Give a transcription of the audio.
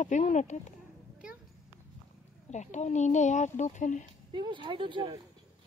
पीमू हटा। क्यों? अरे हटाओ नहीं ने यार, डूबे ने। पीमू साइड हो जा।